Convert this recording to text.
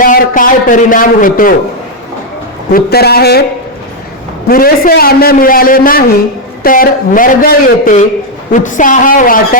काय परिणाम होतो? उत्तर आहे, पुरेसे अन्न मिळाले नाही तर मरगळ येते, उत्साह वाटत.